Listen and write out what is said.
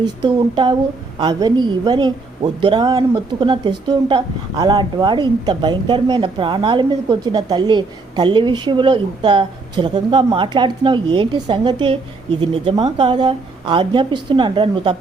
ఇస్తూ ఉంటావు, అవని ఇవని వద్దురా అని మొత్తుకున్నా తెస్తూ ఉంటా. అలాంటి వాడు ఇంత భయంకరమైన ప్రాణాల మీదకి వచ్చిన తల్లి విషయంలో ఇంత చులకంగా మాట్లాడుతున్నావు, ఏంటి సంగతి? ఇది నిజమా కాదా? ఆజ్ఞాపిస్తున్నాను రా, నువ్వు.